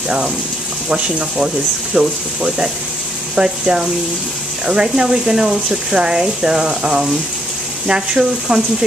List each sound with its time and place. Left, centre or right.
0.8 s speech: right